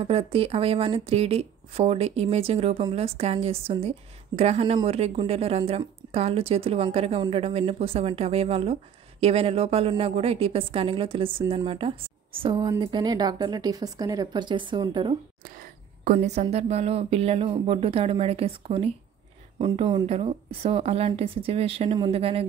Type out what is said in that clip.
ప్రతి అవయవాన్ని 3D 4D imaging రూపంలో scan చేస్తుంది. గ్రహణ, మొర్రి, గుండెల రంధ్రం, కాళ్ళు చేతులు వంకరగా ఉండడం, వెన్నుపూస వంటి అవయవాల్లో ఏవైనా లోపాలు ఉన్నా కూడా ఈ టీఫా స్కానింగ్లో తెలుస్తుందన్నమాట. సో అందుకనే డాక్టర్లు టీఫా స్కాన్ రెఫర్ చేస్తూ ఉంటారు. కొన్ని సందర్భాల్లో పిల్లలు బొడ్డు తాడు మెడకేసుకొని ఉంటూ ఉంటారు. సో అలాంటి సిచ్యువేషన్ ముందుగానే.